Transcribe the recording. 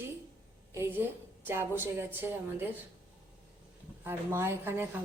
এই যে চা বসে গেছে আমাদের, আর মা এখানে।